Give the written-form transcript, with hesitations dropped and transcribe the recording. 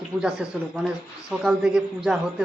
পূজা শেষ হলো, মানে সকাল থেকে পূজা হতে।